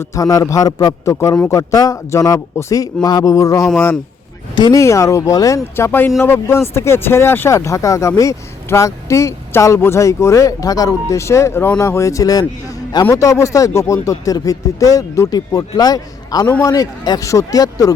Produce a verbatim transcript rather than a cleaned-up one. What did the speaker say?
থানার ভারপ্রাপ্ত কর্মকর্তা জনাব ওসি মাহবুবুর রহমান। তিনি আরও বলেন, চাঁপাইনবাবগঞ্জ থেকে ছেড়ে আসা ঢাকাগামী ট্রাকটি চাল বোঝাই করে ঢাকার উদ্দেশ্যে রওনা হয়েছিলেন। এমতো অবস্থায় গোপন তথ্যের ভিত্তিতে দুটি পোটলায় আনুমানিক একশো তিয়াত্তর।